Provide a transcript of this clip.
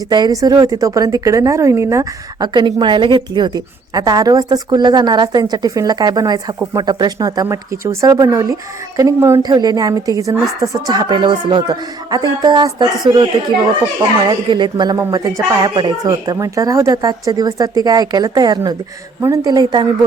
तयारी सुरू होती तोपर्यंत इकडे ना रोहिणीनं कणिक मळायला घेतली होती. आता 8 वाजता स्कूलला जाणार, आज त्यांच्या टिफिनला काय बनवायचं हा खूप मोठा प्रश्न होता. मटकीची उसळ बनवली, कणिक मळून ठेवली आणि आम्ही तिघीजण मस्त असं चहा प्यायला बसलो होतो. आता इथं आस्ताचं सुरू होतं की बाबा पप्पा मळ्यात गेलेत, मला मम्मा त्यांच्या पाया पडायचं होतं. म्हटलं राहू द्या आता आजच्या दिवस, तर ती काय ऐकायला तयार नव्हती, म्हणून तिला इथं आम्ही.